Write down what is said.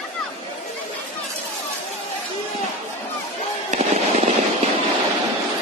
(no speech)